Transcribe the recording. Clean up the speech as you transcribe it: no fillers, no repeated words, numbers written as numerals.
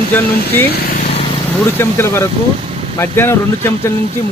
చెంచాల నుంచి 3 చెంచాల వరకు, మధ్యాహ్నం 2 చెంచాల నుంచి.